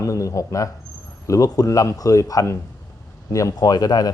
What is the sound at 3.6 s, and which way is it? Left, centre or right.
Speech, left.